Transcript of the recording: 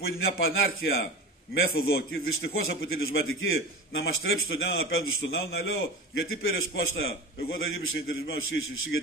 Που είναι μια πανάρχια μέθοδο και δυστυχώς αποτελεσματική, να μας στρέψει τον έναν απέναντι στον άλλον, να λέω γιατί πήρες Κώστα, εγώ δεν είμαι συνεταιρισμένος, εσύ γιατί.